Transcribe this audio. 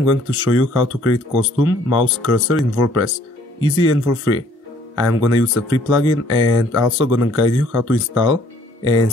I'm going to show you how to create custom mouse cursor in WordPress, easy and for free. I'm gonna use a free plugin and also gonna guide you how to install and